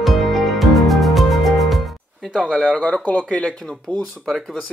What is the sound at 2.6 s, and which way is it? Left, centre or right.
Speech, left.